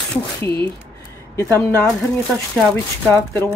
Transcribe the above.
Suchý. Je tam nádherně ta šťávička, kterou